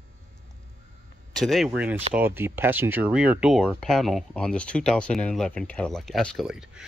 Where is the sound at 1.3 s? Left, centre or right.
Centre.